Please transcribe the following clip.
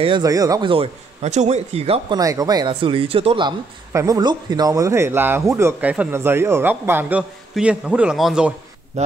Giấy ở góc này rồi. Nói chung ấy thì góc con này có vẻ là xử lý chưa tốt lắm, phải mất một lúc thì nó mới có thể là hút được cái phần giấy ở góc bàn cơ. Tuy nhiên nó hút được là ngon rồi.